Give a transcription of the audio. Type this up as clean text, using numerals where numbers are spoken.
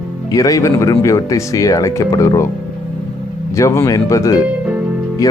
இறைவன் விரும்பியவற்றை செய்ய அழைக்கப்படுகிறோம். ஜெபம் என்பது.